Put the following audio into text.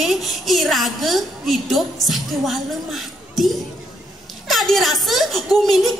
Iraga idup sakéwala mati. Kadi rasa guminé.